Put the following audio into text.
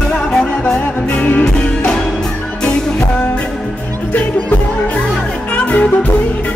I won't ever, ever need. I think of her, I think of her, I feel the beat.